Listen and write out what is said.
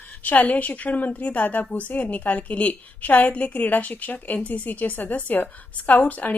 शालेय शिक्षण मंत्री दादा भुसे यांनी काल केली. शाळेतले क्रीडा शिक्षक, एनसीसीचे सदस्य, स्काउट्स आणि